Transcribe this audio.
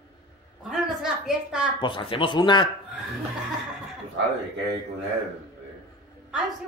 ¿Cuándo es la fiesta? Pues hacemos una. Tú sabes que hay con él. Ay, sí.